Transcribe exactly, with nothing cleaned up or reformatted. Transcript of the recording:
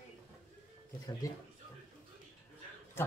Qu'est-ce qu'elle dit?